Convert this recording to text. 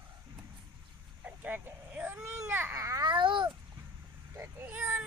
Cho yêu đi nào. Cho yêu.